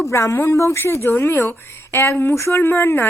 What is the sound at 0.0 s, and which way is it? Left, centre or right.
A woman's voice, left.